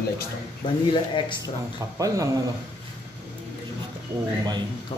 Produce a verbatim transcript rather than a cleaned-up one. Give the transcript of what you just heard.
Extra. Vanilla extra. Ang kapal ng ano. Oh my.